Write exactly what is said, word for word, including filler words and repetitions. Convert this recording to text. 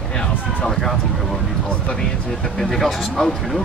Ja, als die Dan gaat hem gewoon niet worden. Er niet in zit, dan Die gast is oud genoeg.